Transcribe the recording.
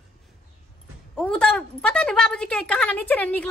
उ त पता नहीं बाबूजी के कहाँ ना नीचे ने नीक।